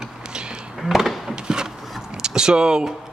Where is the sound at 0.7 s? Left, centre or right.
Centre.